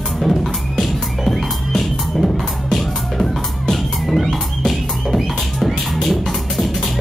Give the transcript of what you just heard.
(no speech)